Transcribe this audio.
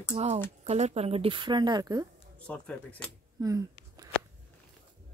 Wow, colour பாருங்கள், டிஃப்ரெண்ட்டாக இருக்குது. Soft fabrics. ம்.